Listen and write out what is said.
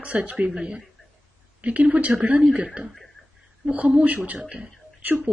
सच पे भी है, लेकिन वो झगड़ा नहीं करता, वो खामोश हो जाता है, चुप।